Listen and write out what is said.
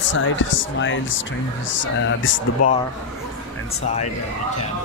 Side smiles, strings. This is the bar inside, and you can.